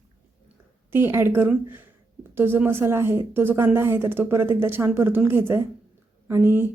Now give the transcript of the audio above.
ती ॲड करून तो जो मसाला आहे, तो जो कांदा आहे, तर तो परत एकदा छान परतून घ्यायचा आहे. आणि